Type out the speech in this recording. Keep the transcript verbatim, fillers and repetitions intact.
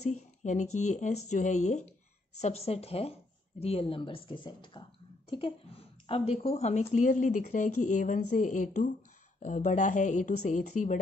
यानी कि ये एस जो है ये सबसेट है रियल नंबर्स के सेट का, ठीक है। अब देखो हमें क्लियरली दिख रहा है कि ए वन से ए टू बड़ा है, ए टू से ए थ्री बड़ा।